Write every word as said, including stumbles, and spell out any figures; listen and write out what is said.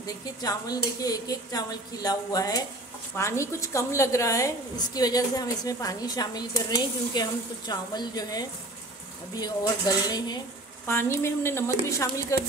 देखिए चावल, देखिए एक एक चावल खिला हुआ है। पानी कुछ कम लग रहा है, इसकी वजह से हम इसमें पानी शामिल कर रहे हैं, क्योंकि हम तो चावल जो है अभी और गलने हैं। पानी में हमने नमक भी शामिल कर।